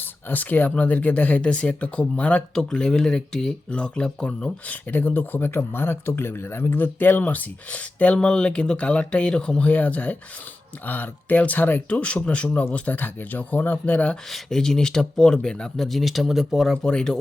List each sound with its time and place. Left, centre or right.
0.0 s speech: left
11.9 s speech: centre
14.3 s speech: centre
16.7 s speech: centre